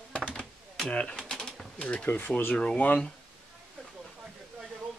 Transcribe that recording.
At area code 401.